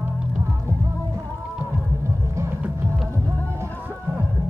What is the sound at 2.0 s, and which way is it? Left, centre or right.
Music, right.